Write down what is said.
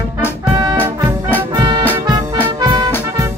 (no speech)